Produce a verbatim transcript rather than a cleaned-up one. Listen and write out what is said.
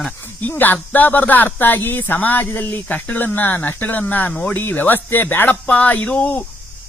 ಹಿಂಗ ಅರ್ಧ ಬರ್ಧ ಅರ್ಥ ಆಗಿ ಸಮಾಜದಲ್ಲಿ ಕಷ್ಟಗಳನ್ನ ನಷ್ಟಗಳನ್ನ ನೋಡಿ ವ್ಯವಸ್ಥೆ ಬೇಡಪ್ಪ ಇದು.